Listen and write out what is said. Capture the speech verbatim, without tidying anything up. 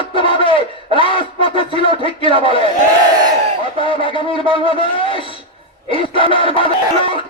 ভাবে রাজপথে ছিল, ঠিক কিনা বলে? অতএব আগামীর বাংলাদেশ ইসলামের।